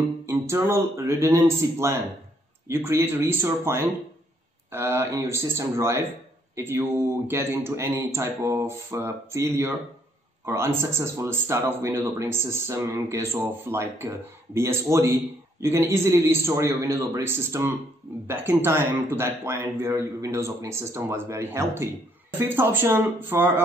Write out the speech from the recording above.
Internal redundancy plan. You create a restore point in your system drive. If you get into any type of failure or unsuccessful start of Windows operating system in case of like BSOD, you can easily restore your Windows operating system back in time to that point where your Windows operating system was very healthy. Fifth option for